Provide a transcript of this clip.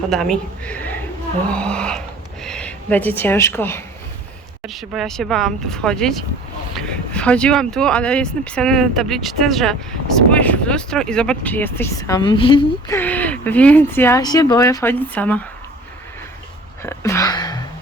Schodami. O, będzie ciężko. Pierwszy, bo ja się bałam tu wchodzić. Wchodziłam tu, ale jest napisane na tabliczce, że spójrz w lustro i zobacz, czy jesteś sam. Więc ja się boję wchodzić sama.